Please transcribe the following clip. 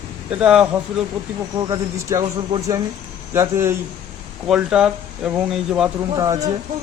এটা হসপিটাল কর্তৃপক্ষের কাছে দৃষ্টি আকর্ষণ করছি আমি, যাতে এই কলটার এবং এই যে বাথরুমটা আছে।